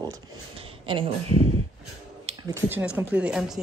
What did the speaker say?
Anywho, the kitchen is completely empty.